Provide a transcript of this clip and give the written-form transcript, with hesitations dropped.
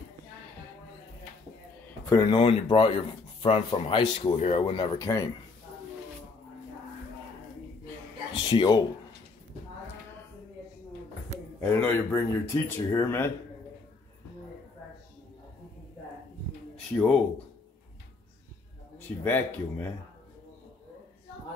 Could have known you brought your friend from high school here, I would never came. She old. I didn't know you bring your teacher here, man. She old. She vacuum, man.